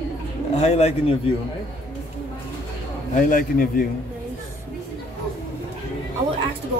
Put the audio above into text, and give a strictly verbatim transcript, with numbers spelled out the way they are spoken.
How you liking your view? How you liking your view? I will ask to go.